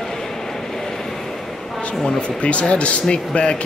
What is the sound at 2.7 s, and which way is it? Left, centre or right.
Speech, left.